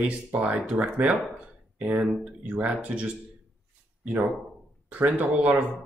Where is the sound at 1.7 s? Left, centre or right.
Right.